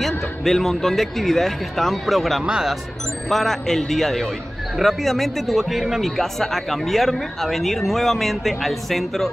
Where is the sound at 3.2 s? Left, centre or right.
Centre.